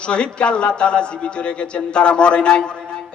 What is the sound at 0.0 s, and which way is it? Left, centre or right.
Speech, left.